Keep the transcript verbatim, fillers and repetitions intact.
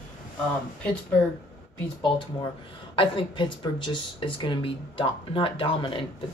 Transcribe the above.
Um, Pittsburgh beats Baltimore. I think Pittsburgh just is gonna be do- not dominant, but